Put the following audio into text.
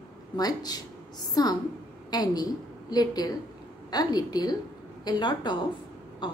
Much, some, any, little, a little, a lot of.